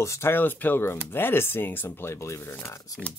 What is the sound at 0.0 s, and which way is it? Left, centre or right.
Speech, left.